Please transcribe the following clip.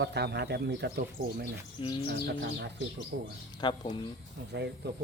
ก็ตามหาแต่มีแต่ตัวผู้ไหมนะ อืม ก็ตามหาซื้อตัวผู้อะ ครับผม ต้องใช้ตัวผู้